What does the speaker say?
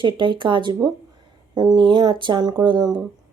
সেটাই কাচবো, নিয়ে আর চান করে নেবো।